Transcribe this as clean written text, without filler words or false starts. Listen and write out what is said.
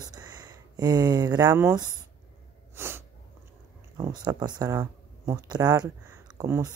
Gramos. Vamos a pasar a mostrar cómo.